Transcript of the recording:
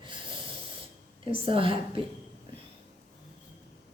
I so happy.